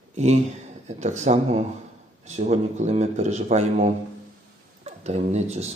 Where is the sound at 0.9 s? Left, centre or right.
Right.